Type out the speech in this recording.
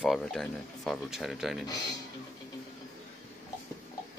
Fiver down in, 5 or tenner down in.